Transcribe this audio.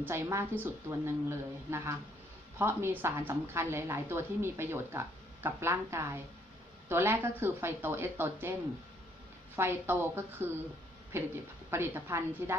ใจมากที่สุดตัวหนึ่งเลยนะคะ เพราะมีสารสำคัญหลาย ๆ ตัวที่มีประโยชน์กับร่างกาย ตัวแรกก็คือไฟโตเอสโตรเจน ไฟโตก็คือผลิตภัณฑ์ที่ได้